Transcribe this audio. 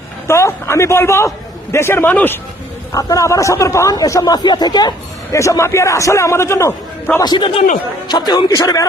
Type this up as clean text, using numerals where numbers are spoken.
তো আমি বলবো দেশের মানুষ আপনারা আবারও সতর্ক হন এসব মাফিয়া থেকে। এসব মাফিয়ারা আসলে আমাদের জন্য, প্রবাসীদের জন্য সবচেয়ে হুমকি স্বরূপ।